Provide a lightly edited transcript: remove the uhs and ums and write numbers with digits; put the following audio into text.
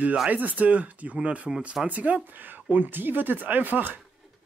Leiseste, die 125er. Und die wird jetzt einfach